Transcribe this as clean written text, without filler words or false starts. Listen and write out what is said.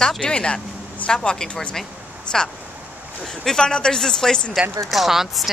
Stop doing that. Stop walking towards me. Stop. We found out there's this place in Denver called Constant.